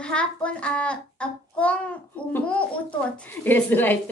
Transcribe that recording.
Hapon akong umuutot. Yes, right.